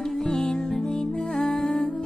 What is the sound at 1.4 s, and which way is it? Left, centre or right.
Music, centre.